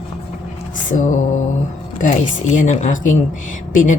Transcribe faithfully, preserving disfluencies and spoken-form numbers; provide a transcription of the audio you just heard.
So, guys, iyan ang aking pinag